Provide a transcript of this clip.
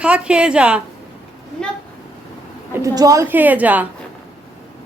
খা, খেয়ে যা, একটু জল খেয়ে যা।